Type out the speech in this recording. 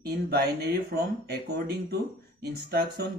in binary form according to instruction.